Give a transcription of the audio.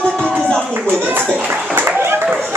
Designing women stand.